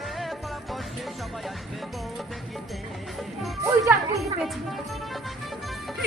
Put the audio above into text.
পাড়াপড়শি সবাই আসবে বউ দেখিতে। ওই যে আঙ্কেলকে পেয়েছি।